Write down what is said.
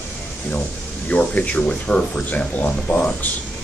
You know, your picture with her, for example, on the box.